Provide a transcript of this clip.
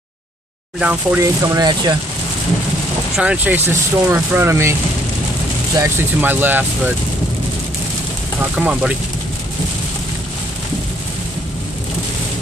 Down 48 coming at you. Trying to chase this storm in front of me. It's actually to my left, but come on, buddy.